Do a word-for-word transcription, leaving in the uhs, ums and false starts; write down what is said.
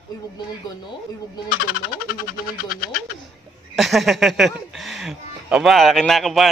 Uy, wag naman gano'n. Uy, wag naman gano'n. Uy, wag naman gano'n. Aba, kinakabahan.